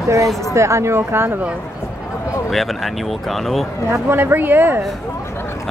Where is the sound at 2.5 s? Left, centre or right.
Centre.